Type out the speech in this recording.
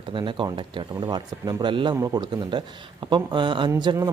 പെട്ടെന്ന് തന്നെ കോൺടാക്ട് ചെയ്യാം. നമ്മുടെ വാട്സപ്പ് നമ്പർ എല്ലാം നമ്മൾ കൊടുക്കുന്നുണ്ട്. അപ്പം 5 എണ്ണം.